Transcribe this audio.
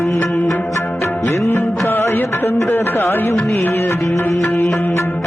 என் தாயர் தந்த தாயும் நீயடி.